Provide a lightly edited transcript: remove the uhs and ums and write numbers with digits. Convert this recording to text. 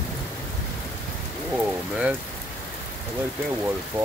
Whoa, man. I like that waterfall.